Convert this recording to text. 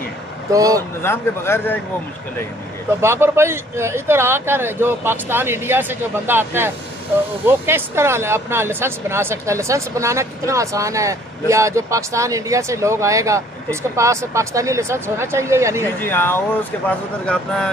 तो निज़ाम के बगैर जाएगा वो मुश्किल है। तो बाबर भाई, इधर आकर जो पाकिस्तान इंडिया से जो बंदा आता है वो किस तरह अपना लाइसेंस बना सकता है? लाइसेंस बनाना कितना आसान है, या जो पाकिस्तान इंडिया से लोग आएगा उसके पास पाकिस्तानी लाइसेंस होना चाहिए या नहीं? जी हाँ, वो उसके पास उधर का अपना।